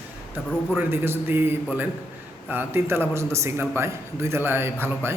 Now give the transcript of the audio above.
তারপর উপরের দিকে যদি বলেন, তিনতলা পর্যন্ত সিগন্যাল পায়, দুই তলায় ভালো পায়।